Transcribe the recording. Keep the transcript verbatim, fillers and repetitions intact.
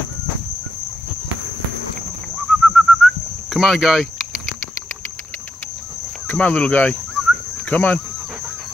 Come on, guy. Come on, little guy. Come on.